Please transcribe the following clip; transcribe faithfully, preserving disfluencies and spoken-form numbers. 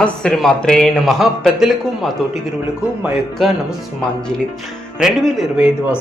శ్రీమాత్రే నమః. పెద్దలకు, మా తోటి గురువులకు మా యొక్క నమస్సుమాంజలి. రెండు వేల ఇరవై ఐదవ.